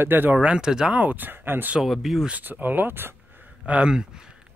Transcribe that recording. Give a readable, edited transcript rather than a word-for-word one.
That are rented out and so abused a lot.